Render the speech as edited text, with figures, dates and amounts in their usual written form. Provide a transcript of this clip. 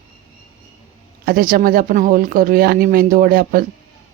आता त्याच्यामध्ये आपण होल करूया आणि मेंदूवडे आपण.